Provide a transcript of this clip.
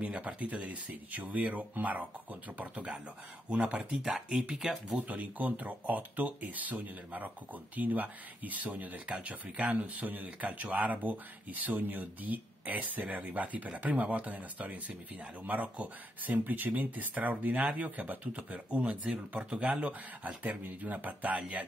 La partita delle 16, ovvero Marocco contro Portogallo. Una partita epica, voto all'incontro 8 e il sogno del Marocco continua, il sogno del calcio africano, il sogno del calcio arabo, il sogno di essere arrivati per la prima volta nella storia in semifinale. Un Marocco semplicemente straordinario che ha battuto per 1-0 il Portogallo al termine di una battaglia.